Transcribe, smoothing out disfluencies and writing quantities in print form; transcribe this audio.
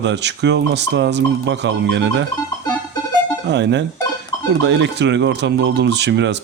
Kadar çıkıyor olması lazım. Bakalım gene de. Aynen. Burada elektronik ortamda olduğumuz için biraz